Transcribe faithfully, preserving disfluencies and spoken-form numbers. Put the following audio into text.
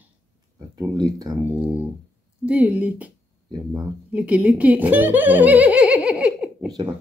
I too lick am o. Do you lick? Your mouth. Licky licky. You sef.